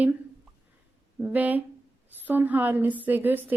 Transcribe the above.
Ve son halini size göstereyim.